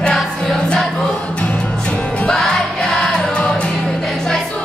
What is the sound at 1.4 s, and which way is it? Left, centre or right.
Music, left.